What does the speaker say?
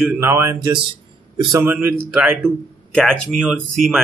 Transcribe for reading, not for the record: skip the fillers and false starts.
Now I'm just, if someone will try to catch me or see my